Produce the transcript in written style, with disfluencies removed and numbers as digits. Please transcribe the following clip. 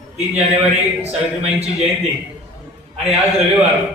3 जानेवारी सावित्रीमाईंची जयंती आणि आज रविवार.